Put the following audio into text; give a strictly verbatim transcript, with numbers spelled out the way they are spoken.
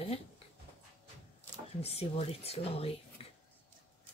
And see what it's like.